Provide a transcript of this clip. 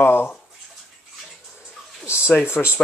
All. Save for